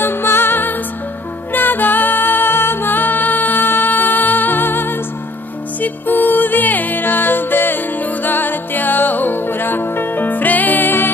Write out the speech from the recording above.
Más, nada más. Si pudieras desnudarte ahora frente.